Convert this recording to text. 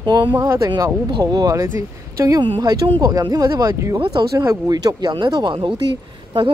我阿媽一定嘔泡啊！你知，仲要唔係中國人添啊！即係話如果就算係回族人咧，都還好啲，但係佢。